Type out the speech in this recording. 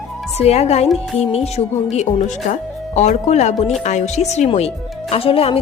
শ্রেয়া গাইন, হিমি, শুভঙ্গী, অনুষ্কা, অর্ক, লাবণী, আয়ুষী, শ্রীময়ী। আসলে আমি